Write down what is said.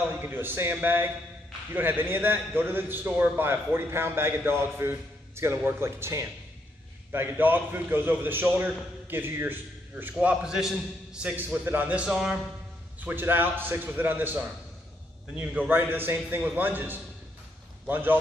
You can do a sandbag. If you don't have any of that, go to the store, buy a 40-pound bag of dog food. It's gonna work like a champ. Bag of dog food goes over the shoulder, gives you your squat position, 6 with it on this arm, switch it out, 6 with it on this arm. Then you can go right into the same thing with lunges. Lunge all